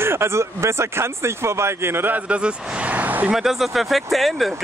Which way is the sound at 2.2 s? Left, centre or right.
Centre.